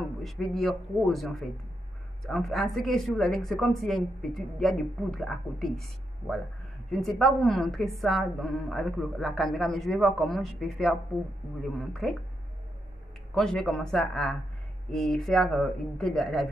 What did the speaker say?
Je peux dire rose en fait. En ce qui est sûr, c'est comme s'il y a une petite, il y a des poudres à côté ici. Voilà. Je ne sais pas vous montrer ça avec la caméra, mais je vais voir comment je peux faire pour vous le montrer. Quand je vais commencer à faire éditer la